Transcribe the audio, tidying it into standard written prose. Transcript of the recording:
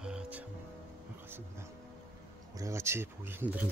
아, 참 아깝습니다. 올해같이 보기 힘든.